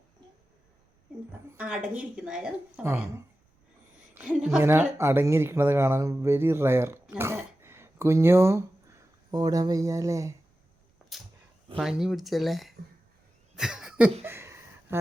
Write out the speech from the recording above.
എന്താ അടങ്ങിയിരിക്കുന്ന കാര്യം പറയുന്നത്. ഇങ്ങനെ അടങ്ങിയിരിക്കണത് കാണാൻ വെരി റയർ. അതെ. കുഞ്ഞു ഓടാൻ വയ്യാലേ, പനി പിടിച്ചല്ലേ.